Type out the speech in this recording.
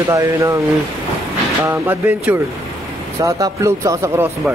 Tayo ng adventure sa top load saka sa crossbar.